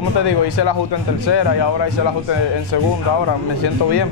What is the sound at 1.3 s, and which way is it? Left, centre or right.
Speech, left.